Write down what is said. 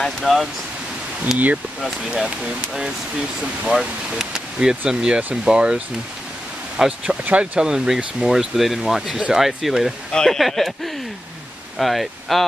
Nice dogs. Yep. What else do we have? There's a few some bars and shit. We had some, yeah, some bars, and I tried to tell them to bring s'mores, but they didn't want to. So, all right, see you later. Oh yeah. Right. All right.